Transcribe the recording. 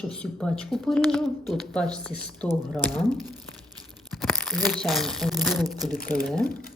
Всю пачку поріжу, тут в пачці 100 грам. Звичайно, беру поліетилен.